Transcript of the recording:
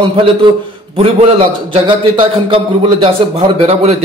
Phale tu puribole la jaga te tai khan kam kuribole dia ase, bahar berabole.